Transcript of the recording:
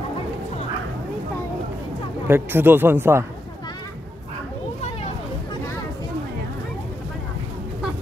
백주도 선사.